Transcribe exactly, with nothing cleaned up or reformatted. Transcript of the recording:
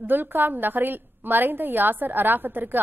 துல்கார்ம் நகரில் மறைந்த யாசர் அராஃபத்திற்கு.